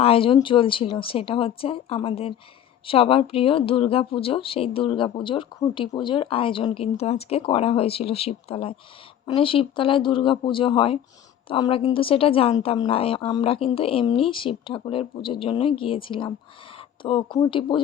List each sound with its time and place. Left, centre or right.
0.0 s speech: left